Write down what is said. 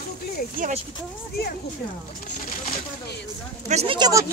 Девочки, сверху прям. Возьмите вот.